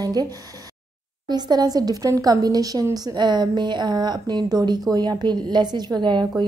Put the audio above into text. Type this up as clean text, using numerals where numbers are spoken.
इस तरह से डिफरेंट कॉम्बिनेशंस में अपनी डोरी को या फिर लेसेज वगैरह को।